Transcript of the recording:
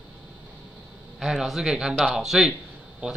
哎，老师可以看到哈，所以我。